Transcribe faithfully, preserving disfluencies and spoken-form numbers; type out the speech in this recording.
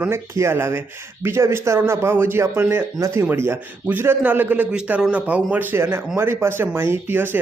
ખ્યાલ આવે. બીજા વિસ્તારોના ભાવ હજી આપણને નથી મળ્યા. ગુજરાતના અલગ અલગ વિસ્તારોના ભાવ મળશે અને અમારી પાસે માહિતી હશે.